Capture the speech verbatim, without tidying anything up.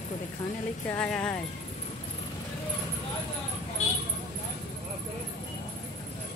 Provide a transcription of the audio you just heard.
को दिखाने लेके आया है।